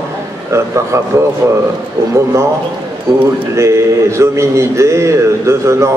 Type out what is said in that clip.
par rapport au moment où les hominidés, devenant